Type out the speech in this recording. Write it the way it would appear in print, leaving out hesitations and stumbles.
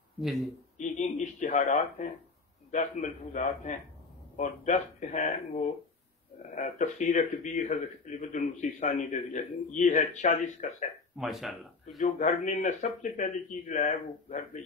जी जी। 3 इश्तिहारात हैं, 10 मलफूज़ात हैं और 10 हैं वो तफसीर कबीर हज़रत खलीफतुल मसीह सानी रज़ी, ये है 46 का सेट। माशाअल्लाह। तो जो घर में मैं सबसे पहले चीज लाया वो घर में।